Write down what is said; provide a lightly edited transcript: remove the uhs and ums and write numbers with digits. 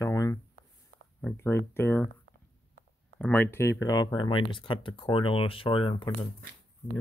Showing, like right there. I might tape it up, or I might just cut the cord a little shorter and put a new.